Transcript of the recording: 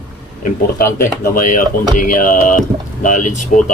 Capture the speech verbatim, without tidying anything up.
Importante na may uh, kunting uh, knowledge po.